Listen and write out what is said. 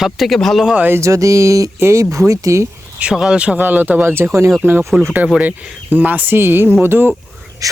সব থেকে ভালো হয় যদি এই ভুঁইটি সকাল সকাল অথবা যখনই হোক না ফুল ফোটার পরে মাছি মধু।